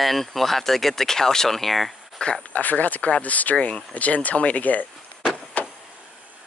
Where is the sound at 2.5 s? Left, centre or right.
Left.